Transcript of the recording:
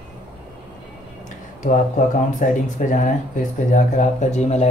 तो आपको account settings पे जाना है, फिर इस पर जाकर आपका जीमेल।